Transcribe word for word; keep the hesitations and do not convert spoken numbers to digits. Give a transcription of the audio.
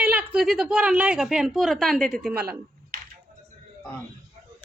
लागतोय तिथं पोरांना आहे का फॅन? पोरं ताण देते ती मला. ताण.